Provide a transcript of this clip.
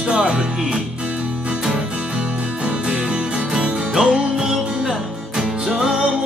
Star, but E. A. Don't look now, some.